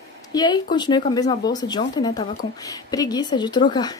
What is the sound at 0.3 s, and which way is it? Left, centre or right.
Speech, centre.